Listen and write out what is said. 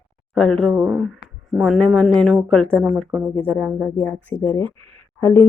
ಕಳ್ಳರು ಮೊನ್ನೆ ಮೊನ್ನೆನೂ ಕಳ್ಳತನ ಮಾಡ್ಕೊಂಡು ಹೋಗಿದ್ದಾರೆ, ಹಂಗಾಗಿ ಹಾಕ್ಸಿದ್ದಾರೆ. ಅಲ್ಲಿಂದ.